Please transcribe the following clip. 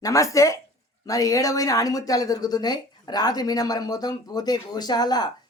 నమస్తే. మరి ఏడవైన ఆణిముత్యాలు దొరుకుతున్నాయి. రాత్రి మీనమరం పోతే గోశాల.